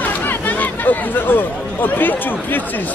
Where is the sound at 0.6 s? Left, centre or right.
Left.